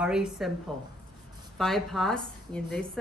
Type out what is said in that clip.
Very simple. Bypass in this.